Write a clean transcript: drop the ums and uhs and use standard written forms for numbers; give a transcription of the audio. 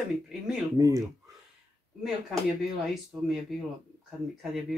I Milku. Milku. Milka mi je bila, isto mi je bilo, kad je bilo.